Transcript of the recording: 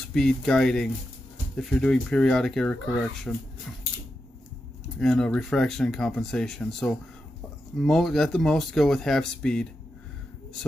Speed guiding if you're doing periodic error correction and a refraction compensation. So at the most, go with half speed.